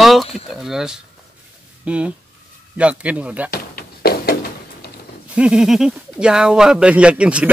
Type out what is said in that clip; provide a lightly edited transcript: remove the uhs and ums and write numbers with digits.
Oh, kita guys. Yakin udah. Jawab dan yakin sih.